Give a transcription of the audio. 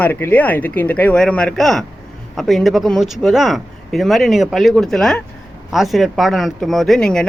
இருக்கு இல்லையா? இதுக்கு இந்த கை உயரமாக இருக்கா? அப்போ இந்த பக்கம் மூச்சு போதா? இது மாதிரி நீங்கள் பள்ளிக்கூடத்தில் ஆசிரியர் பாடம் நடத்தும் போது நீங்கள் என்ன